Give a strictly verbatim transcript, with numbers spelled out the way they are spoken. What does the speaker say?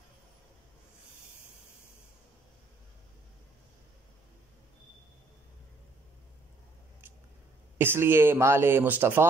इसलिए माले मुस्तफ़ा।